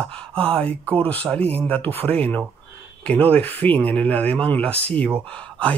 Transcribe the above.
Ay, corza linda, tu freno, que no define en el ademán lascivo. Ay,